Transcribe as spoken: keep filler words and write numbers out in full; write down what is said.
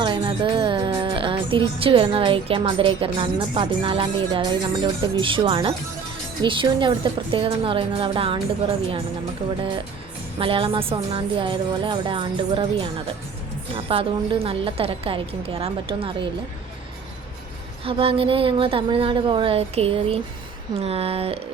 പറയുന്നത് തിരിച്ചു വരുന്ന വഴിക്ക് മധുരയിൽ കയറുന്നത്. അന്ന് പതിനാലാം തീയതി, അതായത് നമ്മുടെ ഇവിടുത്തെ വിഷുവാണ്. വിഷുവിന്റെ അവിടുത്തെ പ്രത്യേകത എന്ന് പറയുന്നത് അവിടെ ആണ്ടുപിറവിയാണ്. നമുക്കിവിടെ മലയാള മാസം ഒന്നാം തീയതി ആയതുപോലെ അവിടെ ആണ്ടുപിറവിയാണത്. അപ്പോൾ അതുകൊണ്ട് നല്ല തിരക്കായിരിക്കും, കയറാൻ പറ്റുമോ അറിയില്ല. അപ്പോൾ അങ്ങനെ ഞങ്ങൾ തമിഴ്നാട് കയറി.